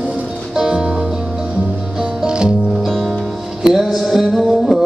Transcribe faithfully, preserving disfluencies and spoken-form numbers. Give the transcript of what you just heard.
Yeah, it's been a